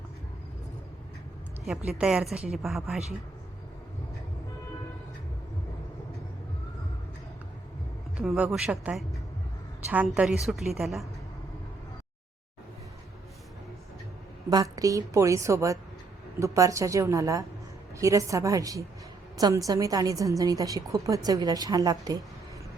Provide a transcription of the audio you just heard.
ही आपली तयार झालेली पहा भाजी. तुम्ही बघू शकताय, छान तरी सुटली त्याला. भाकरी पोळीसोबत दुपारच्या जेवणाला ही रस्सा भाजी चमचमीत आणि झणझणीत अशी खूपच चवीला छान लागते.